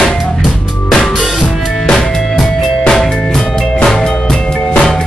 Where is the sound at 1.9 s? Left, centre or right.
Centre.